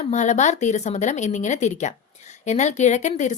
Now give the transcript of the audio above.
മലബാർ തീരസമതലം എന്നിങ്ങനെ തിരിക്കാം. എന്നാൽ കിഴക്കൻ തീര